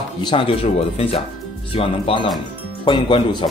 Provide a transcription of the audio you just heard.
以上就是我的分享，希望能帮到你。欢迎关注小。